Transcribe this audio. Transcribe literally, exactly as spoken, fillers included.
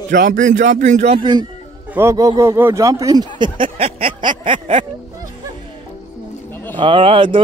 Jump in, jump in, jump in. Go, go, go, go, jump in. All right,